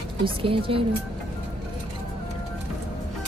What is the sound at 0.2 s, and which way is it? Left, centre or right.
Speech, right.